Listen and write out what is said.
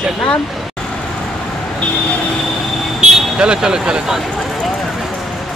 चलो चलो चलो।